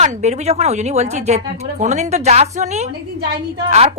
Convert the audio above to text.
বেরোবি যখন, ওই জন্যই বলছি যে কোনোদিন তো যাসও নি। অনেকদিন যাইনি তো। আর।